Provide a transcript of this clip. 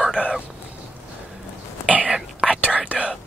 And I tried to.